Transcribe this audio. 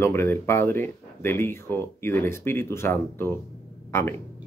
Nombre del Padre, del Hijo y del Espíritu Santo. Amén.